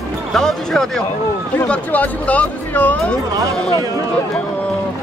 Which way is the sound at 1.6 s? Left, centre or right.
Centre.